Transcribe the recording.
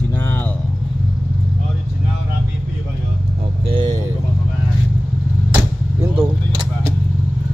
Original. Original rapi ya, Bang ya. Oke. Pintu. Bang.